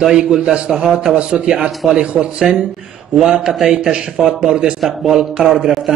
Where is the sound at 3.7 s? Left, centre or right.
Right.